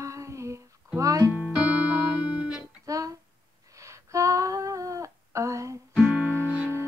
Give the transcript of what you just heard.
Have quite a lot of class.